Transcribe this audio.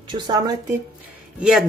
Ću samleti. Jednu.